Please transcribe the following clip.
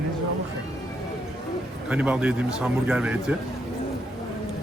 Kannibal'da yediğimiz hamburger ve eti.